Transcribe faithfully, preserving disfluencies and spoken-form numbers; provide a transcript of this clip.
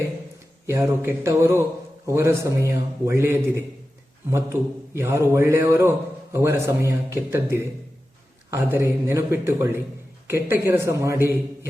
ಯಾರು ಕೆಟ್ಟವರೋ ಅವರ ಸಮಯ ಒಳ್ಳೆಯದಿದೆ ಮತ್ತು ಯಾರು ಒಳ್ಳೆಯವರೋ ಅವರ ಸಮಯ ಕೆಟ್ಟದ್ದಿದೆ. ಆದರೆ ನೆನಪಿಟ್ಟುಕೊಳ್ಳಿ, ಕೆಟ್ಟ ಕೆಲಸ ಮಾಡಿ.